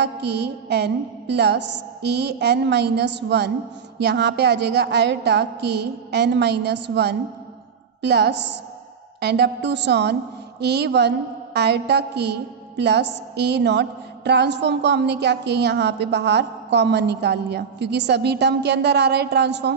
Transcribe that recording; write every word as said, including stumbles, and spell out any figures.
K n plus a n minus one, यहाँ पे आ जाएगा iota k n minus one plus and up to so on a one iota k plus a naught। Transform को हमने क्या किया, यहाँ पे बाहर कॉमन निकाल लिया, क्योंकि सभी टर्म के अंदर आ रहा है ट्रांसफॉर्म।